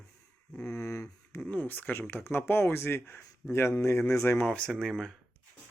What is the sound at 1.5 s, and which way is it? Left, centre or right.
Speech, left.